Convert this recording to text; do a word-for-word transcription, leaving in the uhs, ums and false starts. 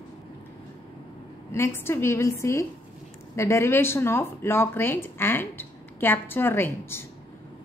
Next we will see the derivation of lock range and capture range.